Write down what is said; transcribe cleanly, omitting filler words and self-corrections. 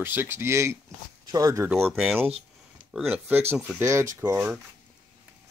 68 Charger door panels. We're going to fix them for Dad's car.